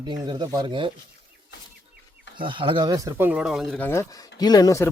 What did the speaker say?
அப்படிங்கிறத பாருங்கள். அழகாகவே சிற்பங்களோடு வளைஞ்சிருக்காங்க. கீழே இன்னும்.